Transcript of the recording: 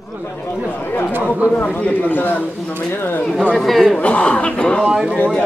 Una mañana.